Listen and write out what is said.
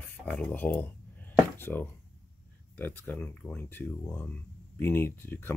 Out of the hole. So that's going to be needed to come.